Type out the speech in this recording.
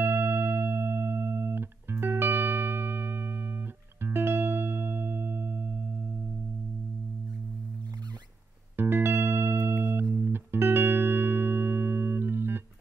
(no speech)